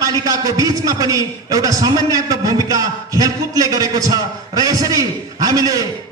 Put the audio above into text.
पालिकाको बीचमा पनि एउटा समन्वयात्मक भूमिका खेलकुदले गरेको छ र यसरी हामीले।